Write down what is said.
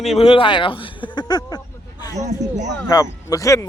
นี่มื้อสุดท้ายครับ ครับ มื้อคืน